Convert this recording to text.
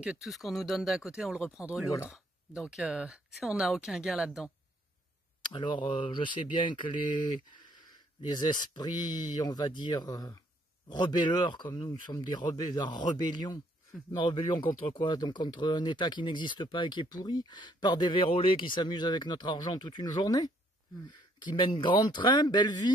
Que tout ce qu'on nous donne d'un côté, on le reprend de l'autre. Donc, on n'a aucun gain là-dedans. Alors, je sais bien que les esprits, on va dire, rebelleurs, comme nous, nous sommes des rébellions. Une rébellion contre quoi? Donc contre un État qui n'existe pas et qui est pourri, par des vérolés qui s'amusent avec notre argent toute une journée, qui mènent grand train, belle vie.